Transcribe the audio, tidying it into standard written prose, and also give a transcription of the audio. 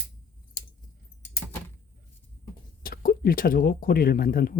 자, 1차적으로 고리를 만든.